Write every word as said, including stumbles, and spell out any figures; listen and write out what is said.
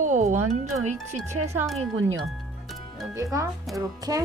완전 위치 최상이군요. 여기가 이렇게.